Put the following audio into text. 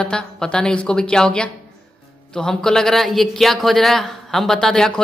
था, पता नहीं उसको भी क्या हो गया। तो हमको लग रहा है ये क्या खोज रहा है, हम बता दें क्या।